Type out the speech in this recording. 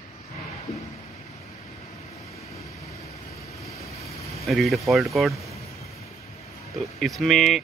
Read fault code. तो इसमें